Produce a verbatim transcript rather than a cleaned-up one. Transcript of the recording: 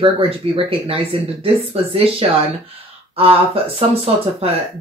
We're going to be recognizing the disposition of some sort of a